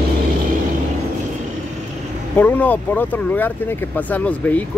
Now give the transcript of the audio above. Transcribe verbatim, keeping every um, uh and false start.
Por uno o por otro lugar tienen que pasar los vehículos.